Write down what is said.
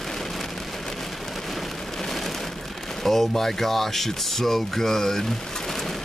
Oh my gosh, it's so good.